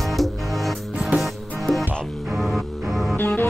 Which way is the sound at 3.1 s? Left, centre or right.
Left.